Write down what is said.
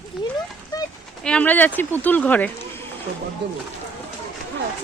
এই আমরা যাচ্ছি পুতুল ঘরে।